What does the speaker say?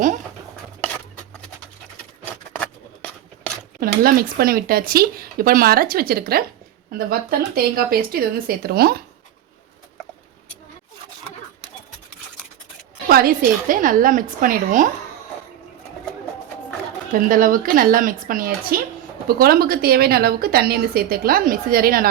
இப்போ நல்லா மிக்ஸ் பண்ணி விட்டாச்சு. இப்போ நம்ம அரைச்சி வச்சுருக்கிற அந்த வத்தலும் தேங்காய் பேஸ்ட்டு இதை வந்து சேர்த்துருவோம். இப்போ அதையும் சேர்த்து நல்லா மிக்ஸ் பண்ணிவிடுவோம். இப்போ இந்த அளவுக்கு நல்லா மிக்ஸ் பண்ணியாச்சு. இப்போ குழம்புக்கு தேவையான அளவுக்கு தண்ணி வந்து சேர்த்துக்கலாம். மிக்ஸி ஜாரையும் நல்லா.